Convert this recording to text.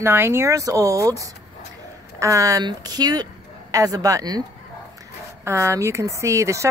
9 years old, cute as a button. You can see the